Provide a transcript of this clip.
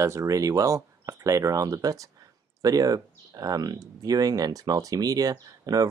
Does really well. I've played around a bit. Video viewing and multimedia, and